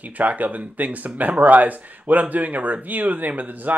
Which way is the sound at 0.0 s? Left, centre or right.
Right.